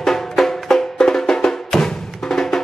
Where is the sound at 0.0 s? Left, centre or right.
Centre.